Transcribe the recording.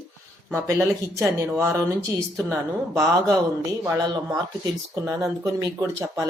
మా పిల్లలకి ఇచ్చాను నేను, వారం నుంచి ఇస్తున్నాను, బాగా ఉంది. వాళ్ళల్లో మార్పు తెలుసుకున్నాను, అందుకని మీకు కూడా చెప్పాలి.